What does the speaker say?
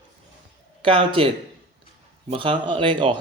97 บางครั้งเลขออก